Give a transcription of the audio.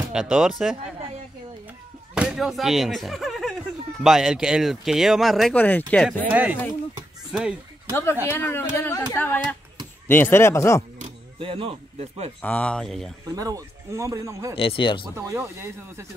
14. 15. Vaya, el que lleva más récords es el Chepe. 6. 6. No, porque ya no alcanzaba ya. ¿Y Estela ya pasó? Sí, no, después. Ah, ya, ya. Primero un hombre y una mujer. Es cierto. Voy yo y ahí no sé si.